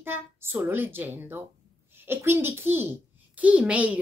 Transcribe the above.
Solo leggendo. E quindi chi meglio?